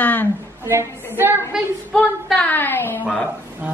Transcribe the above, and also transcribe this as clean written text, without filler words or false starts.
Let's serving spoon time! Pa?